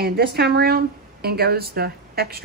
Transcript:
And this time around, in goes the extra.